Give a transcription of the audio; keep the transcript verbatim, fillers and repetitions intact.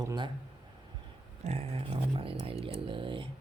นะ อ่าเรามาหลายๆเหรียญเลย